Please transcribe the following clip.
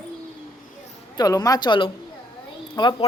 চলো মা চলো, আবার।